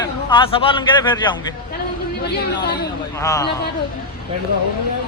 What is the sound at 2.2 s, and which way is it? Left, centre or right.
Speech, left.